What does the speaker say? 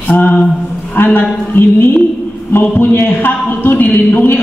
Anak ini mempunyai hak untuk dilindungi.